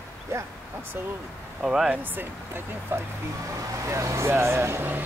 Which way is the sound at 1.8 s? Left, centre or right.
Right.